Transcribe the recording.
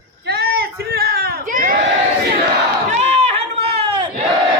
Jai Shriram, Jai Shriram, Jai Hanuman.